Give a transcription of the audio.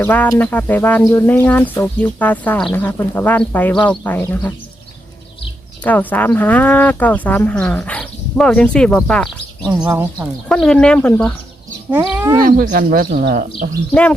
บ้านนะคะ ไปบ้านอยู่ในงานศพอยู่ปราสาทนะคะเพิ่นก็บ้านไปเว้าไปนะคะ935 935เว้าจังซี่บ่ปะ อืมวางสั่น คนอื่นแนมเพิ่นบ่ แน่ แม่เพื่อกันเบิดนั่นล่ะ แนม